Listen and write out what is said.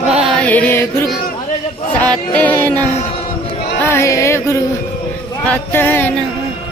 Waheguru Satnam, Waheguru Satnam.